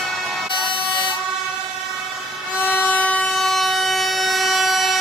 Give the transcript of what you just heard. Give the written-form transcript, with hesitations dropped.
(no speech)